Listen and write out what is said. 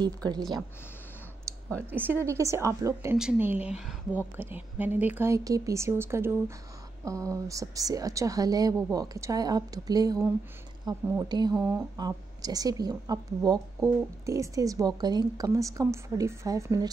कर लिया। और इसी तरीके से आप लोग टेंशन नहीं लें, वॉक करें। मैंने देखा है कि PCOS का जो सबसे अच्छा हल है वो वॉक है। चाहे आप दुबले हों, आप मोटे हों, आप जैसे भी हों, आप वॉक को तेज़ तेज़ वॉक करें, कम से कम 45 मिनट्स।